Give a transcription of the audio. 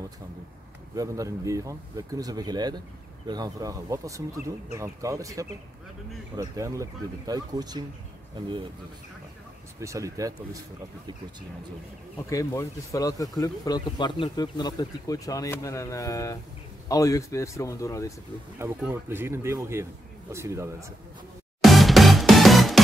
Het gaan doen. We hebben daar een idee van, wij kunnen ze begeleiden, we gaan vragen wat dat ze moeten doen, we gaan het kader scheppen, maar uiteindelijk de detailcoaching en de specialiteit, dat is voor atletiekcoaches in onze ogen. Oké, mooi. Het is voor elke club, voor elke partnerclub een atletiekcoach aannemen en alle jeugdspelers stromen door naar deze ploeg. En we komen met plezier een demo geven, als jullie dat wensen.